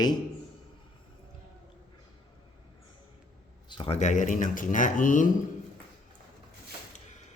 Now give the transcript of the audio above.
Okay. So, kagaya rin ng kinain.